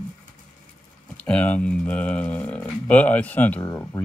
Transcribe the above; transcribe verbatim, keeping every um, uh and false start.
And, uh, but I sent her a